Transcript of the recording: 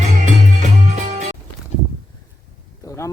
તો Ram.